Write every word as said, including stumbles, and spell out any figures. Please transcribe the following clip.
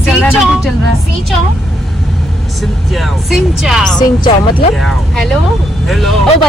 चल रहा है ना कुछ चल रहा है। Xin chào. Xin chào. Xin chào. Xin chào मतलब Hello. Hello. ओ।